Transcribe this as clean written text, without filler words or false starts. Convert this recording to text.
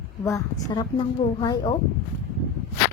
Bah, sarap ng buhay, oh.